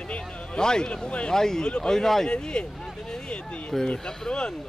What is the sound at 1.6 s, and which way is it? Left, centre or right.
Speech, left.